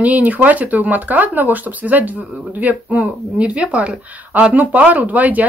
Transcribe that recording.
Мне не хватит мотка одного, чтобы связать две, ну, не две пары, а одну пару, два идеальных.